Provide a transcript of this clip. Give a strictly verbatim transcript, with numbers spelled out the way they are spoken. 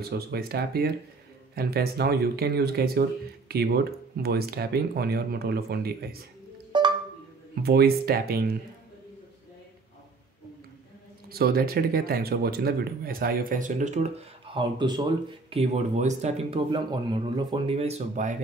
So, so guys, tap here, and friends, now you can use guys your keyboard voice tapping on your Motorola phone device. Voice tapping. So that's it guys, thanks for watching the video guys. I hope friends understood how to solve keyboard voice tapping problem on Motorola phone device. So bye.